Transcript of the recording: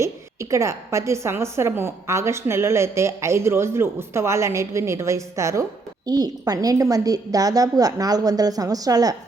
ఇక్కడ ప్రతి సంవత్సరము ఆగస్టు నెలలో అయితే 5 రోజులు ఉత్సవాలు అనేటివి నిర్వహిస్తారు. ఈ 12 మంది దాదాపుగా 400 సంవత్సరాల.